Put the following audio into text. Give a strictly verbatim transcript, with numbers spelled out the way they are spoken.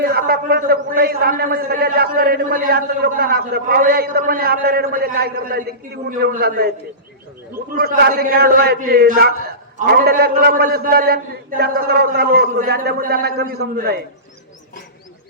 आतापर्यंत कुठल्याही सामन्यामध्ये सगळ्यात जास्त रेडमध्ये यांचं योगदान असतं. पाहूया इथं पण आपल्या रेडमध्ये काय करता येते, किती गुण घेऊन जाता येते. उत्कृष्ट असे खेळाडू आहेत ते. औंढ्याच्या क्लबमध्ये सुद्धा त्यां- त्यांचा सराव चालू असतो, त्यांच्यामुळे त्यांना कमी समजू नये.